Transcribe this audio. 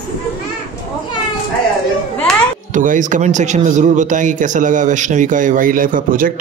तो guys comment section में ज़रूर बताएं कि कैसा लगा वैष्णवी का ये वाइल्ड लाइफ का प्रोजेक्ट।